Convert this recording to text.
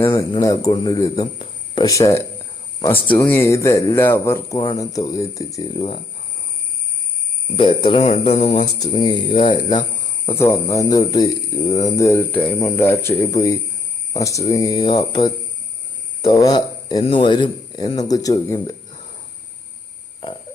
നിങ്ങളുടെ അക്കൗണ്ടിലെത്തും. പക്ഷേ മസ്റ്ററിങ് ചെയ്ത എല്ലാവർക്കുമാണ് തുക എത്തിച്ചേരുക. ഇപ്പം എത്ര പെട്ടെന്ന് മസ്റ്ററിങ് ചെയ്യുക. എല്ലാം അത് 1-ാം തീയതി തൊട്ട് 20-ാം തീയതി വരെ ടൈമുണ്ട്. അക്ഷയയിൽ പോയി മസ്റ്ററിങ് ചെയ്യുക. അപ്പം തുക എന്ന് വരും എന്നൊക്കെ ചോദിക്കുന്നുണ്ട്.